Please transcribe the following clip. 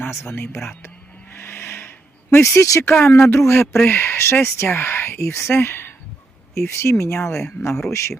Названий брат. Ми всі чекаємо на друге пришестя, і все, і всі міняли на гроші.